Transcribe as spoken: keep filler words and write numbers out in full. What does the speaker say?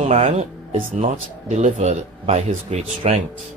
Man is not delivered by his great strength.